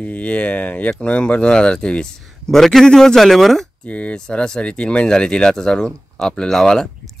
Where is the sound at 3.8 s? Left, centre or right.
Left.